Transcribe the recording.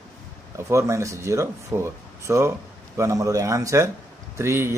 4 minus 0 4. So இப்போ நம்மளுடைய answer 3.